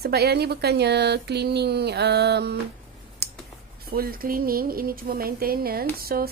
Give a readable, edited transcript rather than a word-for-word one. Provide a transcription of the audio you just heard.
Sebab yang ni bukannya cleaning, full cleaning, ini cuma maintenance. So.